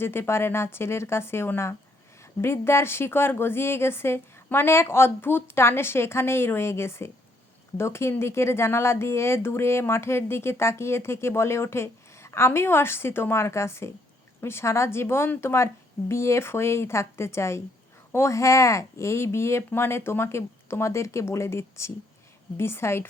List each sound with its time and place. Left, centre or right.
0.0 s speech: left